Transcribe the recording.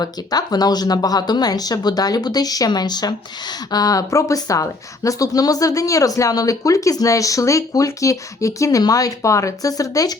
Так, вона вже набагато менше, бо далі буде ще менше. Прописали. В наступному завданні розглянули кульки, знайшли кульки, які не мають пари. Це сердечко.